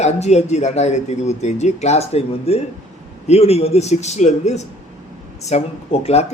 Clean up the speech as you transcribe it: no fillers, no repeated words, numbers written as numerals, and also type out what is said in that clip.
5/5/2025. Class time வந்து evening வந்து 6லேருந்து 7 ஓ clock.